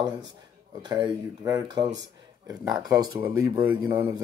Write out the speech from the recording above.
Okay, you're very close, if not close to a Libra, you know what I'm